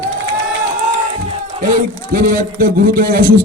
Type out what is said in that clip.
এই কোনো একটা গুরুতর অসুস্থ।